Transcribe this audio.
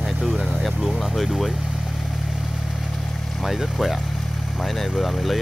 24 này là ép luống là hơi đuối. Máy rất khỏe. Máy này vừa mới lấy.